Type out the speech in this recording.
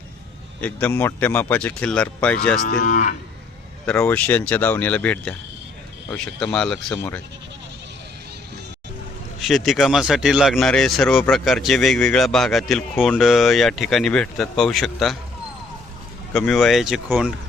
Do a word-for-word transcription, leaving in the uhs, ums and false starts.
एकदम मोठ्या मापाचे खिल्लार पाहिजे असतील तर अवश्य यांच्या दावणीला भेट द्या. पाहू शकता, मालक समोर आहे. शेतीकामासाठी लागणारे सर्व प्रकारचे वेगवेगळ्या भागातील खोंड या ठिकाणी भेटतात. पाहू शकता, कमी वयाचे खोंड.